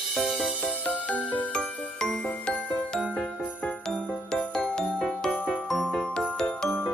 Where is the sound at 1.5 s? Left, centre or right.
Centre.